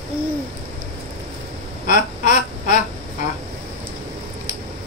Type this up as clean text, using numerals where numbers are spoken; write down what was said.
Ha ha ha ha.